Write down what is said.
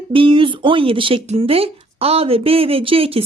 1117 şeklinde A ve B ve C.